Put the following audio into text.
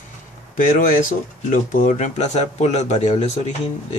Pero eso lo puedo reemplazar por las variables